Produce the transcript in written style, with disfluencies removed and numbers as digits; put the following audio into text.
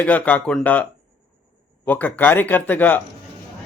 కాకుండా ఒక కార్యకర్తగా.